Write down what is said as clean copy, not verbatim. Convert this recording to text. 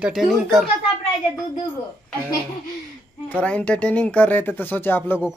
Entertaining कर surprise है, दू दू गो। थोड़ा एंटरटेनिंग कर रहे थे तो सोचे आप लोगों।